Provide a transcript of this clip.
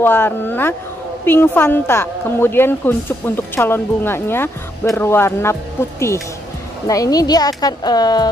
Warna pink Fanta. Kemudian kuncup untuk calon bunganya berwarna putih. Nah, ini dia akan